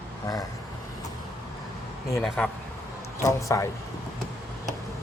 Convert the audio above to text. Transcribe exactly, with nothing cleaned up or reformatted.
อ่า นี่นะครับ ช่องใส่